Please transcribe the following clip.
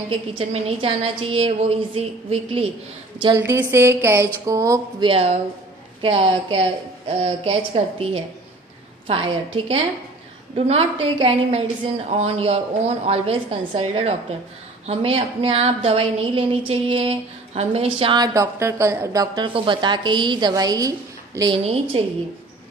के किचन में नहीं जाना चाहिए। वो इजी क्विकली जल्दी से कैच को कैच करती है फायर, ठीक है। Do not take any medicine on your own, always consult the doctor. हमें अपने आप दवाई नहीं लेनी चाहिए, हमेशा डॉक्टर को बता के ही दवाई लेनी चाहिए।